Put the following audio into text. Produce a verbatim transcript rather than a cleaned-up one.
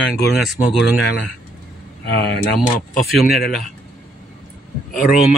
Golongan semua golongan lah. Ha, nama perfume ni adalah Roma.